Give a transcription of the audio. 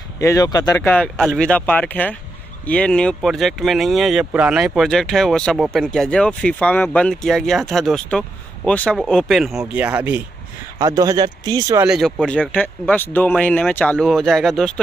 ये जो कतर का अलविदा पार्क है, ये न्यू प्रोजेक्ट में नहीं है, ये पुराना ही प्रोजेक्ट है, वो सब ओपन किया। जो फीफा में बंद किया गया था दोस्तों, वो सब ओपन हो गया अभी। और 2030 वाले जो प्रोजेक्ट है बस 2 महीने में चालू हो जाएगा दोस्तों।